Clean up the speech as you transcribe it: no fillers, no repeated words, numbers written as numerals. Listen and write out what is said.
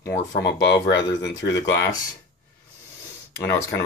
more from above rather than through the glass. I know it's kind of